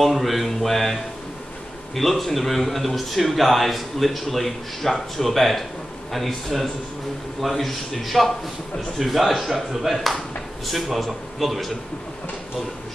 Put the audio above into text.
One room where he looked in the room and there was two guys literally strapped to a bed, and he turns like he's just in shock. There's two guys strapped to a bed. The supervisor's like, no there isn't. No there isn't.